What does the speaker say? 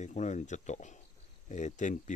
このようにちょっと、天日。